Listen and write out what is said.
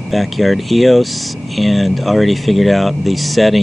BackyardEOS and already figured out the